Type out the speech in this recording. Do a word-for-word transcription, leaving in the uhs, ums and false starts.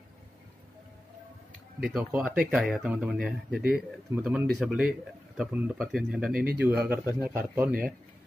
Di toko A T K ya teman-teman ya. Jadi teman-teman bisa beli ataupun mendapatkannya. Dan ini juga kertasnya karton ya.